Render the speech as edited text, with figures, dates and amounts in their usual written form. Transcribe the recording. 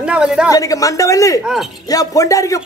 என்ன வலிடா? எனக்கு மண்டை வலி, என் பொண்டாட்டிக்கு.